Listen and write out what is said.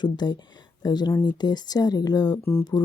দেয়, তাই জন্য নিতে এসছে। আর এগুলো পুরো।